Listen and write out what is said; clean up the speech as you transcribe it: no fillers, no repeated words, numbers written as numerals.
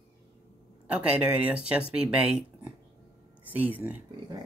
Okay, there it is. Chesapeake Bay seasoning.